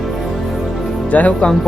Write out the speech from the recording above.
Jai hok, ang.